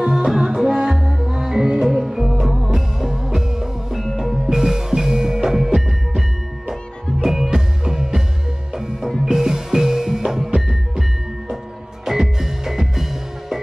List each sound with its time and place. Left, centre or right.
0.1 s music: centre
7.5 s music: centre
12.0 s music: centre